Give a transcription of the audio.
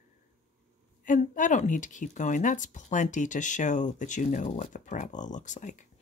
And I don't need to keep going. That's plenty to show that you know what the parabola looks like.